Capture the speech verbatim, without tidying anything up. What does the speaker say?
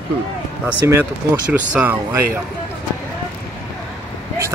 Nascimento Construção, aí, ó.